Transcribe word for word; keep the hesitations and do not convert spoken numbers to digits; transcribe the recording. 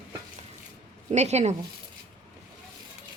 মেখে নেব।